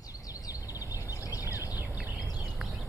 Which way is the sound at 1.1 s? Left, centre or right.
Left.